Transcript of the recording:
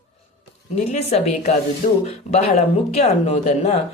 ನಿಲ್ಲಿಸಬೇಕಾದದ್ದು ಬಹಳ ಮುಖ್ಯ ಅನ್ನೋದನ್ನು.